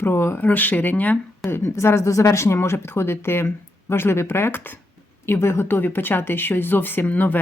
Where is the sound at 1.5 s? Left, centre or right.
Left.